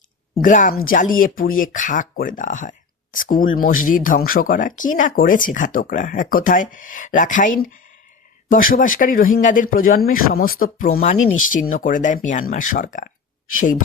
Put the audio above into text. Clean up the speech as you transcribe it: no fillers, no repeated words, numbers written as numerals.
গ্রাম জ্বালিয়ে পুড়িয়ে খাক করে দেওয়া হয়। স্কুল মসজিদ ধ্বংস করা, কি না করেছে ঘাতকরা। এক কথায় রাখাইন বসবাসকারী রোহিঙ্গাদের প্রজন্মের সমস্ত প্রমাণই নিশ্চিহ্ন করে দেয় মিয়ানমার সরকার। সেই